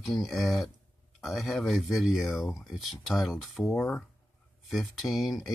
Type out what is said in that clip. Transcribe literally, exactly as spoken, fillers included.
Looking at, I have a video, it's entitled four fifteen.